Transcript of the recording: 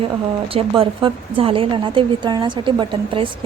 जे बर्फ झालेलं ना, ते वितळण्यासाठी बटन प्रेस.